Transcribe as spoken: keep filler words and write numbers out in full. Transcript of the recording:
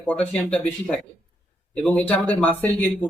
পটাশিয়ামটা বেশি থাকে এবং এটা আমাদের মাসেল গেইন।